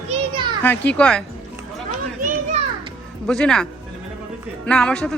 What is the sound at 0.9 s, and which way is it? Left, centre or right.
Speech, centre.